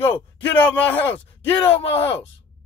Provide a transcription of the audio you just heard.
Go. Get out my house. Get out my house.